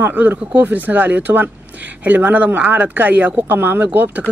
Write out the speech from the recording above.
Cudurka COVID-19. Xildhibaanada mucaaradka ayaa ku qamaamay goobta.